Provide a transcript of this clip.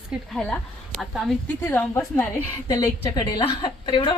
Biscuit खायला. आता आम्ही तिथे जाऊन बसणार आहे त्या लेकच्या कडेला. तर एवढं.